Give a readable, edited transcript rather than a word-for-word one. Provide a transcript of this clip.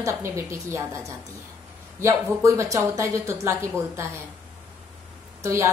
अपने बेटे की याद आ जाती है। या वो कोई बच्चा होता है जो तुतला के बोलता है तो याद।